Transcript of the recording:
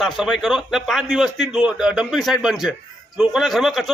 સાફ સફાઈ કરો ને 5 દિવસથી ડમ્પિંગ સાઇટ બંધ છે. લોકોના ઘરમાં કચરો.